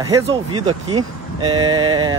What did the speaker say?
Resolvido aqui.